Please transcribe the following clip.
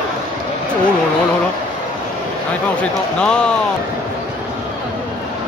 Oh là là là là. Non, pas, non.